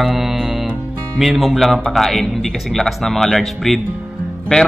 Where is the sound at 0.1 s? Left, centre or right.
Centre.